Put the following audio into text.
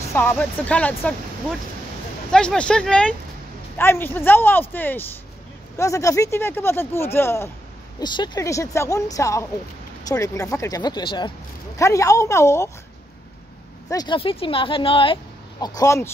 Farbe, it's the color, it's not good. Soll ich mal schütteln? Nein, ich bin sauer auf dich. Du hast das Graffiti weggemacht, das Gute. Ich schüttel dich jetzt da runter. Oh, Entschuldigung, da wackelt ja wirklich. Ey. Kann ich auch mal hoch? Soll ich Graffiti machen, neu? Oh, komm.